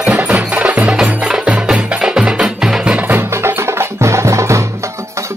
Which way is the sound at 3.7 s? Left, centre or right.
Right.